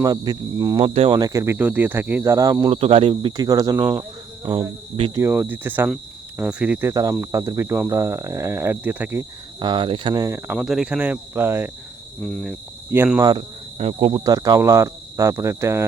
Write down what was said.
মধ্যে অনেকের ভিডিও দিয়ে থাকি। যারা মূলত গাড়ি বিক্রি করার জন্য ভিডিও দিতে চান ফ্রিতে, তারা তাদের ভিডিও আমরা অ্যাড দিয়ে থাকি। আর এখানে আমাদের এখানে প্রায় ইয়ানমার কবুতর, কাওলার, তারপরে।